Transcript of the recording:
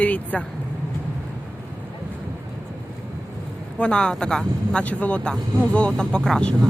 Дивіться. Вона така, наче золота, ну, золотом покрашена.